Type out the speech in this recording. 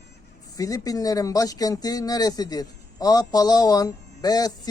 Filipinlerin başkenti neresidir? A. Palawan, B.